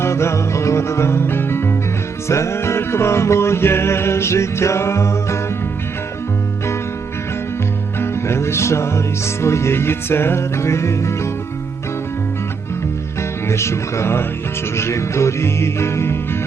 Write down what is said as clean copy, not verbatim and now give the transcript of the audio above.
Одна, церква моє життя, не лишай своєї церкви, не шукай чужих доріг.